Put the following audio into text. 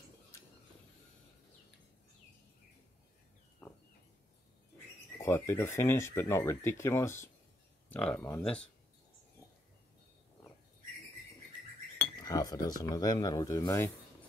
Quite bitter finish, but not ridiculous. I don't mind this. Half a dozen of them, that'll do me.